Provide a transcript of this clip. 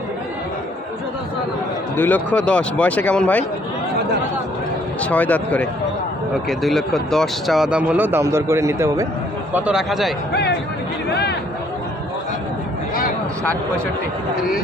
2 লক্ষ 10। বয়সে কেমন ভাই? 6 দাঁত করে। ওকে, 2 লক্ষ 10 চাওয়া দাম হলো, দাম দর করে নিতে হবে। কত রাখা যায়? 60-65।